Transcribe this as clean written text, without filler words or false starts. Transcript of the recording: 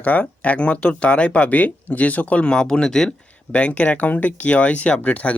একমাত্র তারাই পাবে যে সকল মা বোনেদের ব্যাংকের অ্যাকাউন্টে কেওয়াইসি আপডেট থাকবে।